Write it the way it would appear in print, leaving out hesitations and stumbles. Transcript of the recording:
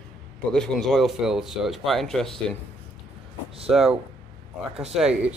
But this one's oil filled, so it's quite interesting. So, like I say,